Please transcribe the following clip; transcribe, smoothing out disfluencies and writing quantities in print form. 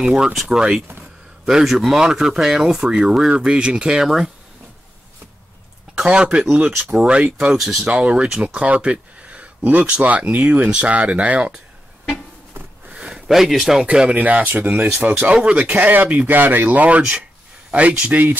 Works great. There's your monitor panel for your rear vision camera. Carpet looks great, folks. This is all original carpet. Looks like new inside and out. They just don't come any nicer than this, folks. Over the cab, you've got a large HD